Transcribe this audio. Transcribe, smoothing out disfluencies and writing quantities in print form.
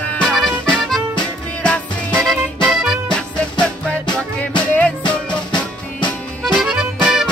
Vivir así, de hacer perpetua que me den solo por ti.